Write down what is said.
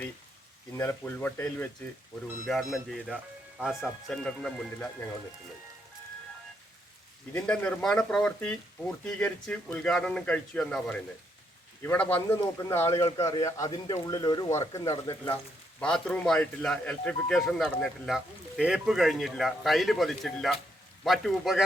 ഇന്നലെ പുൽവെട്ടയിൽ വെച്ച് ഒരു ഉദ്ഘാടനം ചെയ്ത ആ സബ് സെന്ററിന്റെ മുന്നിലാണ് ഞങ്ങൾ നിൽക്കുന്നത്. ഇതിന്റെ നിർമ്മാണ പ്രവൃത്തി പൂർത്തീകരിച്ച് ഉദ്ഘാടനം കഴിച്ചു എന്നാണ് പറയുന്നത്. ഇവിടെ വന്ന് നോക്കുന്ന ആളുകൾക്ക് അറിയാം, അതിന്റെ ഉള്ളിൽ ഒരു വർക്കും നടന്നിട്ടില്ല, ബാത്റൂം ആയിട്ടില്ല, ഇലക്ട്രിഫിക്കേഷൻ നടന്നിട്ടില്ല, തേപ്പ് കഴിഞ്ഞിട്ടില്ല, ടൈല് പതിച്ചിട്ടില്ല, മറ്റു ഉപകരണ.